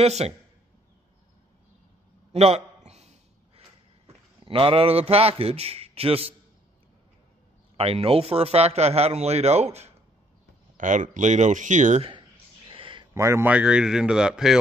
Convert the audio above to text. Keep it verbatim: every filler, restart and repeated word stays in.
Missing. Not, not out of the package, just I know for a fact I had them laid out. I had it laid out here. Might have migrated into that pail.